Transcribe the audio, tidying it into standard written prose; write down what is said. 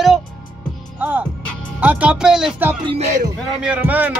Ah, Akapellah está primero. Pero mi hermano.